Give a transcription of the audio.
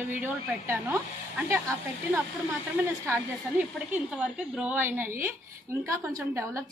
వీడియోలు పెట్టాను. అంటే ఆ పెట్టినప్పుడు మాత్రమే నేను స్టార్ట్ చేశాను. ఇప్పటికీ ఇంతవరకు గ్రో అయినాయి. ఇంకా కొంచెం డెవలప్.